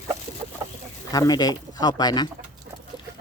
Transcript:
ถ้าไม่ได้เข้าไปนะ